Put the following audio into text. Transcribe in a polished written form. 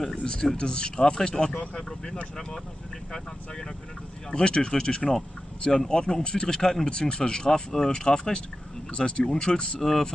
Das ist Strafrecht. Das ist gar kein Problem, da schreiben wir Ordnungswidrigkeitenanzeige, dann können Sie sich Richtig, richtig, genau. Sie haben Ordnungswidrigkeiten bzw. Strafrecht. Das heißt die Unschuldsvermutung.